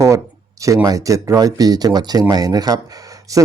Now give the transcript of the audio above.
ชเชียงใหม่ 700 ปี จังหวัดเชียงใหม่นะครับซึ่ง